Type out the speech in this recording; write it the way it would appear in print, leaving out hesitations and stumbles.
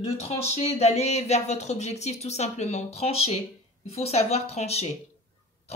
trancher, d'aller vers votre objectif tout simplement. Trancher. Il faut savoir trancher.